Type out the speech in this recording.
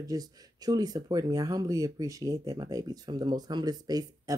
Just truly supporting me. I humbly appreciate that, my babies, from the most humblest space ever.